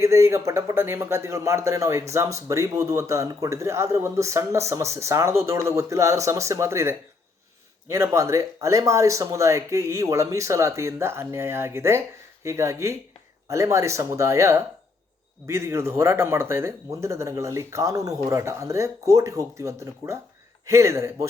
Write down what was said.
ಈಗ ಪಟ ಪಟ ನೇಮಕಾತಿಗಳು ಮಾಡ್ತಾರೆ, ನಾವು ಎಕ್ಸಾಮ್ಸ್ ಬರೀಬೋದು ಅಂತ ಅಂದ್ಕೊಂಡಿದ್ರೆ. ಆದರೆ ಒಂದು ಸಣ್ಣ ಸಮಸ್ಯೆ, ಸಣ್ಣದೋ ದೊಡ್ಡದೋ ಗೊತ್ತಿಲ್ಲ, ಆದರೆ ಸಮಸ್ಯೆ ಮಾತ್ರ ಇದೆ. ಏನಪ್ಪ ಅಂದರೆ ಅಲೆಮಾರಿ ಸಮುದಾಯಕ್ಕೆ ಈ ಒಳ ಮೀಸಲಾತಿಯಿಂದ ಅನ್ಯಾಯ ಆಗಿದೆ. ಹೀಗಾಗಿ ಅಲೆಮಾರಿ ಸಮುದಾಯ ಬೀದಿಗಿಳಿದು ಹೋರಾಟ ಮಾಡ್ತಾ ಇದೆ. ಮುಂದಿನ ದಿನಗಳಲ್ಲಿ ಕಾನೂನು ಹೋರಾಟ ಅಂದರೆ ಕೋರ್ಟಿಗೆ ಹೋಗ್ತೀವಿ ಅಂತಲೂ ಕೂಡ ಹೇಳಿದ್ದಾರೆ. ಬಹುಶಃ.